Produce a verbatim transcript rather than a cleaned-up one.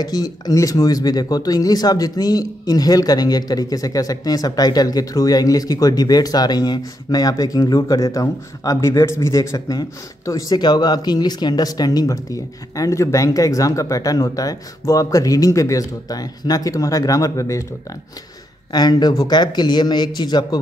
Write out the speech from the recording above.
कि English movies भी देखो, तो इंग्लिश आप जितनी इनहेल करेंगे एक तरीके से कह सकते हैं सबटाइटल के थ्रू, या इंग्लिश की कोई डिबेट्स आ रही हैं, मैं यहाँ पे एक इंक्लूड कर देता हूँ, आप डिबेट्स भी देख सकते हैं। तो इससे क्या होगा, आपकी इंग्लिश की अंडरस्टैंडिंग बढ़ती है। एंड जो बैंक का एग्ज़ाम का पैटर्न होता है वो आपका रीडिंग पे बेस्ड होता है, ना कि तुम्हारा ग्रामर पे बेस्ड होता है। एंड वोकैब के लिए मैं एक चीज़ आपको।